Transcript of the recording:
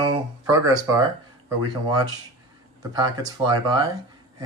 No progress bar, but we can watch the packets fly by.